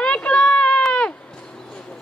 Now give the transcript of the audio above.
Chloé!